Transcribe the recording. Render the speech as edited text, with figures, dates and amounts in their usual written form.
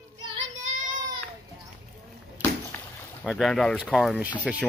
My granddaughter's calling me. She says she